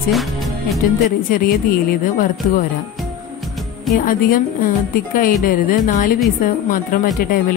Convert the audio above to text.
ഏറ്റവും ചെറിയ തീയിൽ ഇത് വറുത്ത് കോരാം. അധികം തിക്കായിടരുത്. 4 പീസ് മാത്രം മറ്റേ ടൈമിൽ.